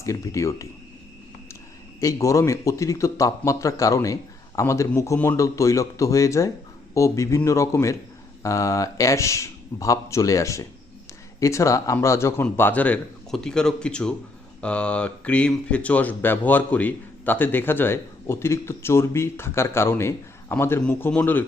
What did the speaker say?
আজকের ভিডিওটি। এই গরমে অতিরিক্ত তাপমাত্রার কারণে আমাদের মুখমণ্ডল তৈলাক্ত হয়ে যায় ও বিভিন্ন রকমের অ্যাশ ভাব চলে আসে। এছাড়া আমরা যখন বাজারের ক্ষতিকারক কিছু cream, face wash ব্যবহার করি, তাতে দেখা যায় অতিরিক্ত চর্বি থাকার কারণে আমাদের মুখমণ্ডলের।